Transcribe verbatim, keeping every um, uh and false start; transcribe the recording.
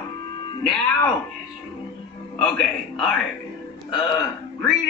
Now? Okay, all right. Uh, greetings.